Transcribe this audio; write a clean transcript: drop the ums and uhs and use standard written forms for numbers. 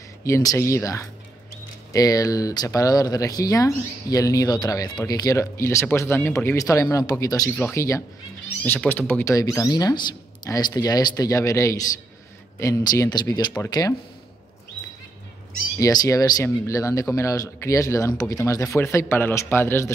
Y enseguida el separador de rejilla y el nido otra vez, porque quiero, y les he puesto también, porque he visto a la hembra un poquito así flojilla, les he puesto un poquito de vitaminas a este y a este, ya veréis en siguientes vídeos por qué. Y así a ver si le dan de comer a las crías y le dan un poquito más de fuerza, y para los padres.